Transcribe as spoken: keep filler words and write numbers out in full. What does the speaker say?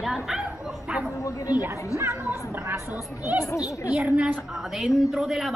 Al costado y las manos, brazos, pies y piernas adentro de la.